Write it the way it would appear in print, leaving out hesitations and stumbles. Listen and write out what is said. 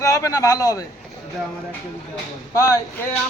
হবে না ভালো হবে? এটা আমার 1 কেজি দেওয়া। ভাই, এই।